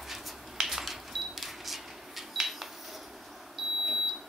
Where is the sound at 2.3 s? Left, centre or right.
Centre.